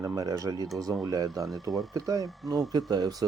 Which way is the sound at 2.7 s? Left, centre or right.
Right.